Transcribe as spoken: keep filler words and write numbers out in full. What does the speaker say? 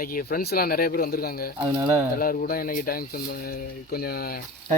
இன்னைக்கு ஃப்ரெண்ட்ஸ்லாம் நிறைய பேர் வந்திருக்காங்க. அதனால எல்லாரும் கூட இன்னைக்கு டைம் ஸ்பெண்ட் கொஞ்சம்.